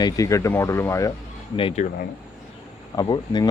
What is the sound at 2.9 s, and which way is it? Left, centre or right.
Speech, left.